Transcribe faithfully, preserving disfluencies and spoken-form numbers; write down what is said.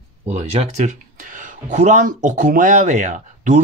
Olacaktır. Kur'an okumaya veya